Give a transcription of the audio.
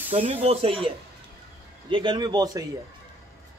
Gun भी बहुत सही है, ये गन भी बहुत सही है।